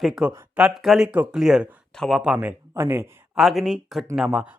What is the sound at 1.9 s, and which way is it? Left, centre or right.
Speech, centre.